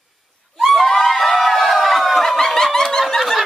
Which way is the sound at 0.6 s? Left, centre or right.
Centre.